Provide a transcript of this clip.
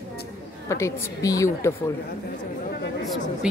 But it's beautiful.